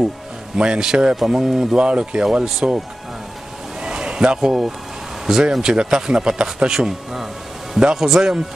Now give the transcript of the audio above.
مین شوی په موږ دواړو کې اول څوک؟ دا خو زه یم چې د تخت نه په تخته شوم، دا خو زه یم.